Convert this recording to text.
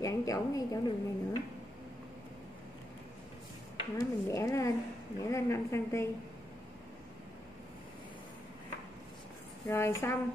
Giãn chỗ ngay chỗ đường này nữa. Đó, mình vẽ lên 5 cm. Rồi xong.